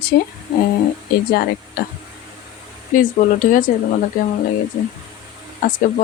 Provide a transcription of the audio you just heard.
এই যে আরেকটা। প্লিজ বলো, ঠিক আছে, তোমাদের কেমন লেগেছে আজকে।